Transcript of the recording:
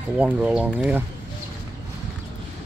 A wander along here.